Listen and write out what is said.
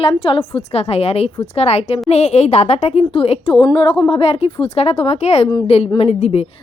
চলো ফুচকা খাই। আর এই ফুচকার আইটেম মানে এই দাদাটা কিন্তু একটু অন্যরকমভাবে আর কি ফুচকাটা তোমাকে মানে দিবে।